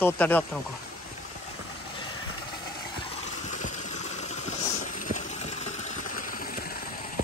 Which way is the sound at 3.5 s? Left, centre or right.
Left.